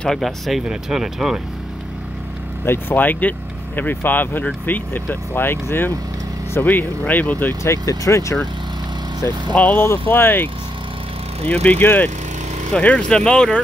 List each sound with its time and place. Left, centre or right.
0.0 s speech: centre
2.6 s speech: left
7.6 s speech: left
9.2 s speech: left
9.6 s speech: left
11.5 s speech: left
12.7 s speech: centre